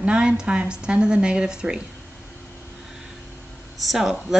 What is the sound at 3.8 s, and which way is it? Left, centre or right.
Speech, centre.